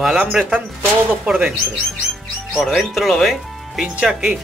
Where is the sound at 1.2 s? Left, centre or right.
Centre.